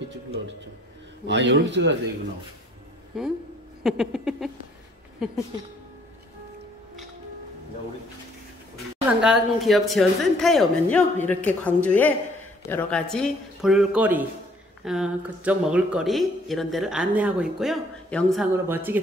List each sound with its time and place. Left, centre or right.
1.2 s a man's voice: right
3.1 s speech: centre
9.2 s speech: centre